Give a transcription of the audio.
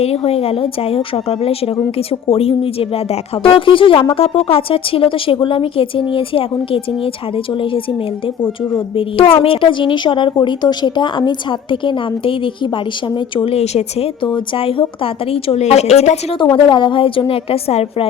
দেরি হয়ে গেল। যাই হোক, সকালবেলায় সেরকম কিছু করিওনি যে বা দেখাবো। তো কিছু জামা কাপড় কাচার ছিল, তো সেগুলো আমি কেচে নিয়েছি। এখন কেচে নিয়ে ছাদে চলে এসেছি মেলতে, প্রচুর রোদ বেরিয়েছে। তো আমি একটা জিনিস অর্ডার করি, তো সেটা আমি ছাদ থেকে নামতেই দেখি বাড়ির সামনে চলে এসেছে। তো যাই হোক, তাড়াতাড়ি চলে এসেছে। এটা ছিল তোমাদের দাদাভাইয়ের জন্য একটা সারপ্রাইজ।